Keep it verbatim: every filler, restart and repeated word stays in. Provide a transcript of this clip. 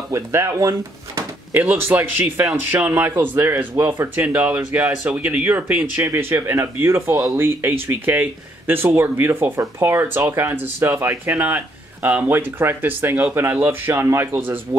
With that one. It looks like she found Shawn Michaels there as well for ten dollars, guys. So we get a European Championship and a beautiful Elite H B K. This will work beautiful for parts, all kinds of stuff. I cannot um, wait to crack this thing open. I love Shawn Michaels as well.